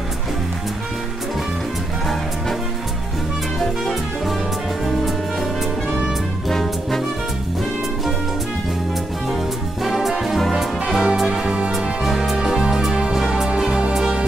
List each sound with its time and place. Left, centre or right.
4.8 s music: centre
6.5 s brass instrument: centre
9.8 s music: centre
11.2 s music: right
11.7 s music: centre
13.6 s music: centre